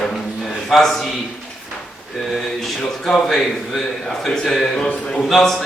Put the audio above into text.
W Azji Środkowej, w Afryce Północnej.